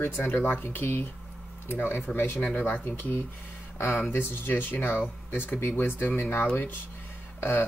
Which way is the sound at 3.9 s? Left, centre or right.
Left.